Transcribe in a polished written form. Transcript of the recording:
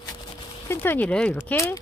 튼튼이를 이렇게.